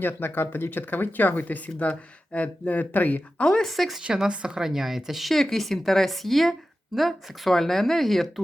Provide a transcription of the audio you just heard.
Понятна карта, дівчатка, витягуйте завжди три. Але секс ще в нас сохраняється. Ще якийсь інтерес є, да? Сексуальна енергія тут.